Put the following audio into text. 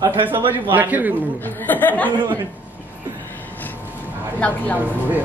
28 बजे। लखीर भी। लाओ, खिलाओ।